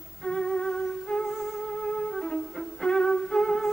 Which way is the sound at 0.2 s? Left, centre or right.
Centre.